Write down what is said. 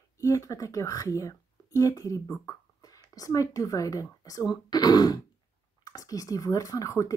Eet wat ek jou gee. Eet hierdie boek. Dis my toewyding, is om, ekskuus, die woord van God te